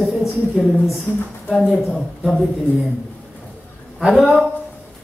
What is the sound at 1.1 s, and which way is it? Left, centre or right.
Speech, left.